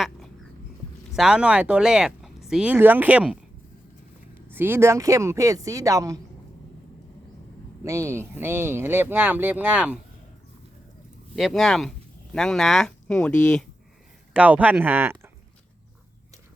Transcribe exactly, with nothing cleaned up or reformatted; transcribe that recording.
สาวน้อยตัวแรก สีเหลืองเข้ม สีเหลืองเข้มเพศสีดำ นี่นี่เล็บงามเล็บงาม เล็บงามหนังหนาหูดี เก้าพันหา